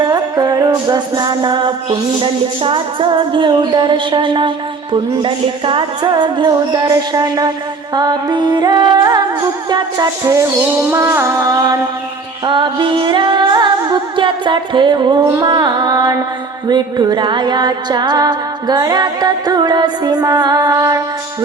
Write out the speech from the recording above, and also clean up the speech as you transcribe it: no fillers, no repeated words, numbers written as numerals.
करू ग स्नान, पुंडलिकाचं घेऊ दर्शन, पुंडलिकाचं घेऊ दर्शन. अबीर बुक्याचा ठेवू मान, अबीर बुक्याचा ठेवू मान. विठुरायाच्या गळ्यात तुळसी माळ.